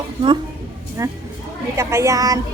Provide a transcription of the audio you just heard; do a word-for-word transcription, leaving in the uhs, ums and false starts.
เนาะนะ มีจักรยาน